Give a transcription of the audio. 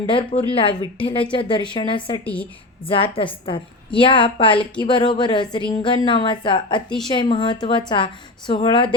पंढरपूरला विठ्ठलाच्या दर्शनासाठी जात असतात. या पालखीबरोबरच रिंगण नावाचा अतिशय महत्त्वाचा सोहळा.